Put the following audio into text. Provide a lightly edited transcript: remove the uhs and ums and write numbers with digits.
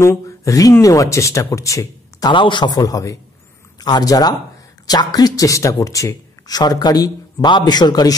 ঋণ নেওয়ার চেষ্টা করছে তারাও সফল হবে। আর যারা চাকরির চেষ্টা করছে, সরকারি বা বেসরকারি।